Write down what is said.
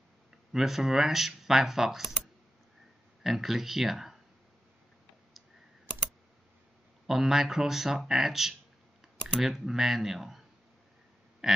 Refresh Firefox and click here. On Microsoft Edge, click Menu.